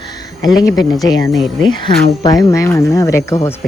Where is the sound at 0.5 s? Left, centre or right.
Centre.